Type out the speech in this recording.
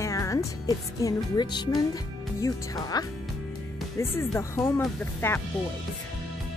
And it's in Richmond, Utah. This is the home of the Fat Boys.